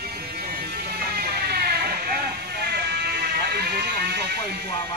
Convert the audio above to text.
Infone kok sapa info.